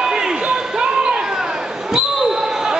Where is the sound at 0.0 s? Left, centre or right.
Centre.